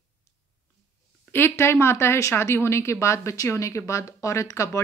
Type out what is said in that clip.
एक टाइम आता है शादी होने के बाद, बच्चे होने के बाद औरत का बॉडी।